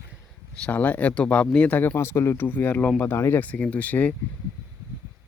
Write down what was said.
শালা এত ভাব নিয়ে থাকে, পাঁচ কলি টুপি আর লম্বা দাঁড়িয়ে রাখছে, কিন্তু সে।